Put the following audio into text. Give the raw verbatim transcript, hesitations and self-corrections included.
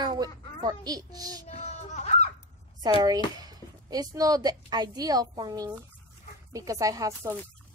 For each celery. It's not the ideal for me because I have some.